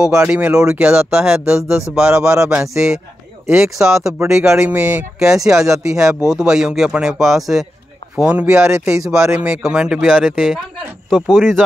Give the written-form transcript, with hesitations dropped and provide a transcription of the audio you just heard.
गाड़ी में लोड किया जाता है। 10-10 12-12 भैंसें एक साथ बड़ी गाड़ी में कैसे आ जाती है, बहुत भाइयों के अपने पास फ़ोन भी आ रहे थे इस बारे में, कमेंट भी आ रहे थे। तो पूरी।